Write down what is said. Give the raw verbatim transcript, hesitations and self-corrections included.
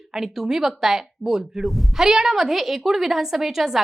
आणि तुम्ही बघताय बोल भिडू. हरियाणामध्ये एकूण विधानसभेच्या.